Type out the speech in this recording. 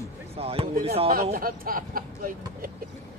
Sayang, huli sana oh.